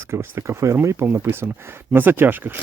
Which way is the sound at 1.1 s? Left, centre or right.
Right.